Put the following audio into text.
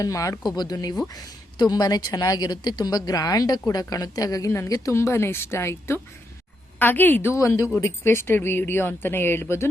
ಮಾಡ್ಕೋಬೋದು ನೀವು. ತುಂಬಾ ಚೆನ್ನಾಗಿರುತ್ತೆ, ತುಂಬ ಗ್ರ್ಯಾಂಡಾಗಿ ಕೂಡ ಕಾಣುತ್ತೆ. ಹಾಗಾಗಿ ನನಗೆ ತುಂಬಾ ಇಷ್ಟ ಆಯಿತು. ಹಾಗೆ ಇದು ಒಂದು ರಿಕ್ವೆಸ್ಟೆಡ್ ವಿಡಿಯೋ ಅಂತಲೇ ಹೇಳ್ಬೋದು.